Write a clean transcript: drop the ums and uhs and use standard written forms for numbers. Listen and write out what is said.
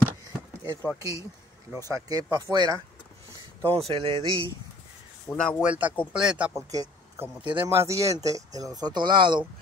Esto aquí lo saqué para afuera. Entonces le di una vuelta completa porque como tiene más dientes en los otros lados.